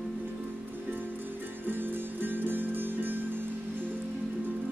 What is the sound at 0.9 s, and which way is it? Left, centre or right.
Music, right.